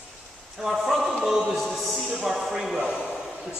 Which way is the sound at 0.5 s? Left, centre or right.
Centre.